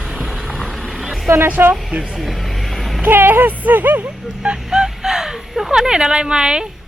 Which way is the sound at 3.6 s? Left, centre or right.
Right.